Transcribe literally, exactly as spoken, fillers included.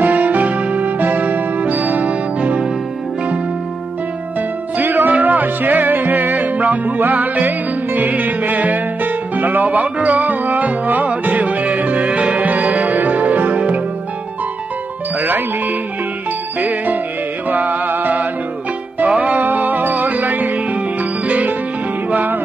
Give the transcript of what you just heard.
စီရောရရှေမရောင်ဘူးပါလေးမဲနှလောပေါင်းတော်ဒီဝေ ရိုင်းလီတေဝါလူအော်လိုက်လီပါ။